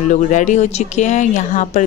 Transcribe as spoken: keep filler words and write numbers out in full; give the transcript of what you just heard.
लोग रेडी हो चुके हैं। यहाँ पर।